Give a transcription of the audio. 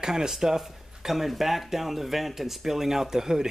Kind of stuff coming back down the vent and spilling out the hood.